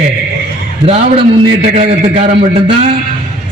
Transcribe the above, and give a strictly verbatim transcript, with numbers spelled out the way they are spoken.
திராவிட முன்னேற்ற கழகத்துக்காரன் மட்டும்தான்.